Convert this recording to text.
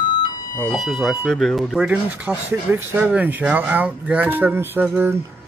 Oh, this is left rebuild. We're doing this classic Big 7. Shout out guy 77.